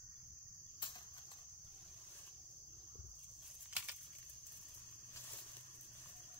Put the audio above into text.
(no speech)